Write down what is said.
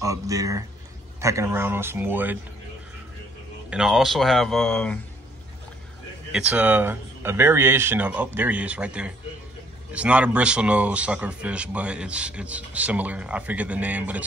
Up there, pecking around on some wood. And I also have, it's a variation of, oh, there he is right there. It's not a bristlenose suckerfish, but it's similar. I forget the name, but it's